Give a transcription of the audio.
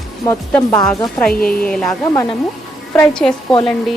మొత్తం బాగా ఫ్రై అయ్యేలాగా మనము ఫ్రై చేసుకోవాలండి.